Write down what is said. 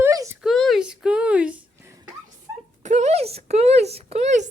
Koş koş koş. Koş koş koş.